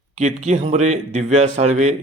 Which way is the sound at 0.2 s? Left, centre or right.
Right.